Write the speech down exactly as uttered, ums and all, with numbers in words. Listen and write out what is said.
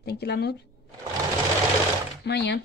Tem que ir lá no... Amanhã.